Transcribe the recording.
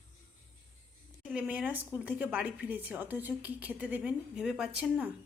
ছেলেমেয়েরা স্কুল থেকে বাড়ি ফিরেছে, অথচ কি খেতে দেবেন ভেবে পাচ্ছেন না?